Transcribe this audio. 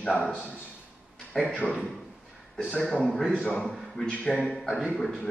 Diocese. Actually, a second reason which can adequately